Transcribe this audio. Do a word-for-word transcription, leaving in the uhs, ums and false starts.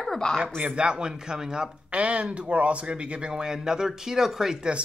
Box. Yep, we have that one coming up, and we're also gonna be giving away another Keto Krate this